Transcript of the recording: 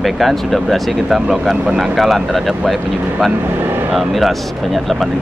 Sampaikan sudah berhasil kita melakukan penangkalan terhadap upaya penyelundupan miras banyak 8.